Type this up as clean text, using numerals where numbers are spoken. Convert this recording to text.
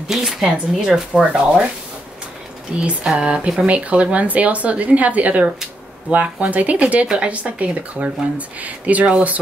These pens, and these are for $1. These Papermate colored ones. They didn't have the other black ones. I think they did, but I just like getting the colored ones. These are all assorted.